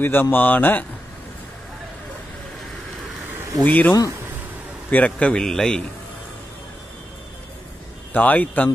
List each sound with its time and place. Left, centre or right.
0.0 s speech: left
3.6 s speech: left
4.9 s a man's voice: centre
8.1 s speech: centre